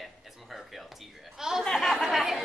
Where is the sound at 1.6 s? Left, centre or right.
Centre.